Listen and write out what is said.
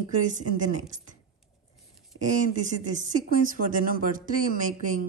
Increase in the next. And this is the sequence for the number 3, making